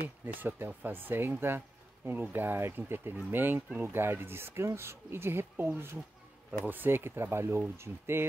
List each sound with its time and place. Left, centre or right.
0.2 s speech: right